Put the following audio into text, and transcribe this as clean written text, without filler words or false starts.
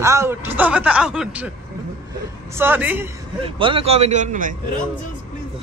Out, तपाईँ त out. सरी भन न, कमेन्ट गर्नु न भाइ।